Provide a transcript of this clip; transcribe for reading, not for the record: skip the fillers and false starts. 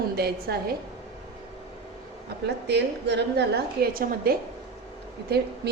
द्यायचं आहे. आपला तेल गरम झाला की याच्यामध्ये इथे मी.